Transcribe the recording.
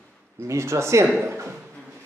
El ministro de Hacienda.